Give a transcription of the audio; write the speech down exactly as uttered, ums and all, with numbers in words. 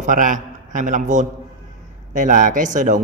Farad hai mươi lăm vôn. Đây là cái sơ đồ.